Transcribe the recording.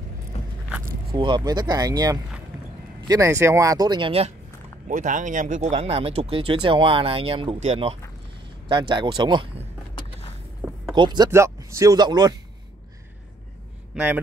Phù hợp với tất cả anh em. Chiếc này xe hoa tốt anh em nhé. Mỗi tháng anh em cứ cố gắng làm mấy chục cái chuyến xe hoa là anh em đủ tiền rồi, trang trải cuộc sống rồi. Cốp rất rộng, siêu rộng luôn. Này mà.